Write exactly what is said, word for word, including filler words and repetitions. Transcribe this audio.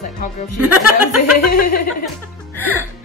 Like hot girl shit, and that was it.